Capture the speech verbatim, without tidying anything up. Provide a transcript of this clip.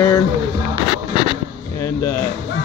And uh,